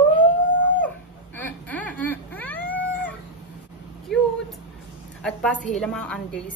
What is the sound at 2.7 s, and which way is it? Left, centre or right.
Cat, centre.